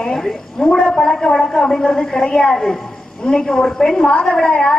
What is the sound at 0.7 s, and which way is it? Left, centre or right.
A woman's voice, left.